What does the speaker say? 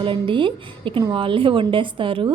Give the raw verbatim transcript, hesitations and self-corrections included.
అండి, ఇక వాళ్ళే వండేస్తారు.